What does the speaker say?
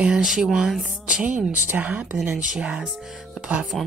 And she wants change to happen, and she has the platform.